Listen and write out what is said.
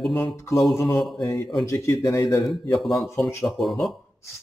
Bunun kılavuzunu, önceki deneylerin yapılan sonuç raporunu